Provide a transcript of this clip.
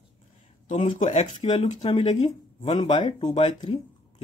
तो मुझको x की वैल्यू कितना मिलेगी, 1/2/3।